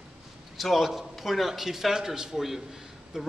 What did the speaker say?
So I'll point out key factors for you. The